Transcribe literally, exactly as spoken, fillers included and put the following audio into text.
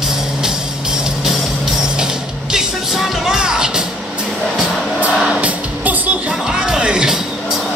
Když jsem sám doma, poslouchám Harley.